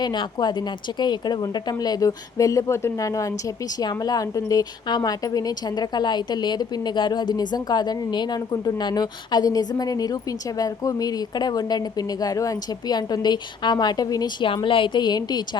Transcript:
నాకు అది నచ్చకే ఇక్కడ ఉండటం లేదు, వెళ్ళిపోతున్నాను అని చెప్పి శ్యామల అంటుంది. ఆ మాట విని చంద్రకళ అయితే లేదు పిన్ని గారు, అది నిజం కాదని నేను అనుకుంటున్నాను, అది నిజమని నిరూపించే వరకు మీరు ఇక్కడే ఉండండి పిన్ని గారు అని చెప్పి అంటుంది. ఆ మాట విని శ్యామల అయితే ఏంటి?